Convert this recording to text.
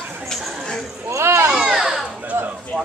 Whoa!